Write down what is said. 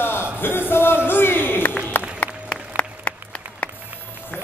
古澤瑠衣。